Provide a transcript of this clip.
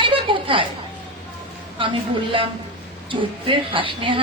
বা কোথায়? আমি বললাম, চৈত্রের হাসনে।